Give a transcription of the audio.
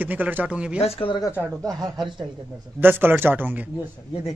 कितने colour chart होंगे भैया? 10 कलर का चार्ट होता है हर स्टाइल के अंदर sir. 10 colour chart होंगे। यस सर, ये देखिए।